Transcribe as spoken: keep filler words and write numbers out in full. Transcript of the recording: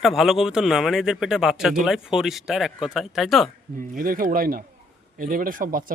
একটা ভালো কবুতর না, মানে এদের পেটে বাচ্চা তোলাই ফোর স্টার এক কথায়, তাই তো? হুম, এদেরকে উড়াই না, এদের পেটে সব বাচ্চা।